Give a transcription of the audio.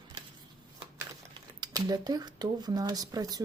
Для тих, хто в нас працює.